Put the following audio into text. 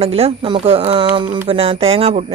നമുക്ക് പിന്നെ തേങ്ങ.